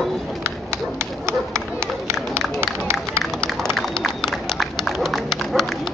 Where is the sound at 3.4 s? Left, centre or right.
Centre.